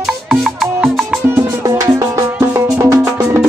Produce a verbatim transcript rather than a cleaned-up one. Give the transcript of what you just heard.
(no speech)